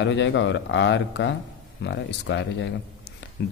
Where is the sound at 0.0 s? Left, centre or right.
Left.